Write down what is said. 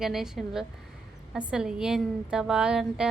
గణేషులు. అసలు ఎంత బాగా అంటే.